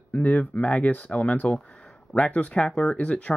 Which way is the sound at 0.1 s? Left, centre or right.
Left.